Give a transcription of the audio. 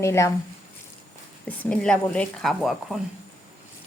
নিলাম, বিসমিল্লাহ বলে খাবো এখন।